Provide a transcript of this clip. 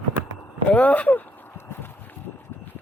เออ